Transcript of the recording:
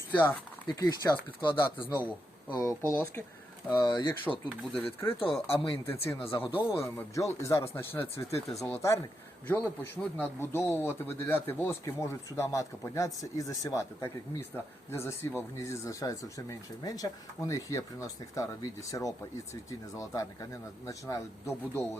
Спустя якийсь час підкладати знову полоски. Якщо тут буде відкрито, а ми інтенсивно загодовуємо бджол і зараз почне цвітити золотарник, бджоли почнуть надбудовувати, виділяти воски, можуть сюди матка піднятися і засівати, так як місто для засіва в гнізді залишається все менше і менше. У них є принос нектара в виді сиропа і цвітіння золотарника, вони починають добудовувати.